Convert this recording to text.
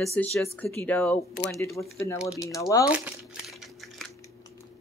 This is just cookie dough blended with Vanilla Bean Noel.